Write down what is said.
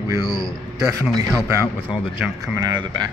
Will definitely help out with all the junk coming out of the back.